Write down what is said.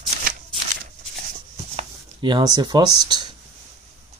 यहाँ से फर्स्ट।